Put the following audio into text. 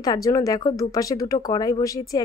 তার জন্য দেখো দুপাশে দুটো কড়াই বসিয়েছি।